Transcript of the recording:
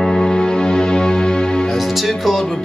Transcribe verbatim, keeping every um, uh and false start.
As the two chord would